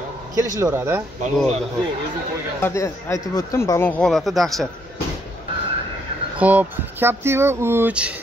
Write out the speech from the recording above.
Kelishilaveradi. Bo'ldi. Zo'r, o'zim qo'ygan. Aytib o'tdim, balon holati dahshat. Xo'p, Captiva 3.